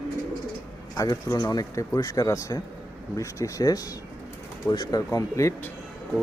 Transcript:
আগের তুলনায় অনেকটাই পরিষ্কার আছে। বৃষ্টি শেষ, পরিষ্কার কমপ্লিট।